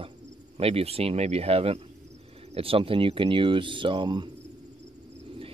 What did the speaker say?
Maybe you've seen, maybe you haven't. It's something you can use.